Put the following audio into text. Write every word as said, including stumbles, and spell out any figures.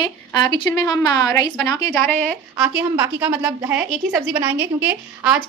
Kitchen में हम rice बना के जा रहे हैं, आके हम बाकी का मतलब है एक ही सब्जी बनाएंगे, क्योंकि आज।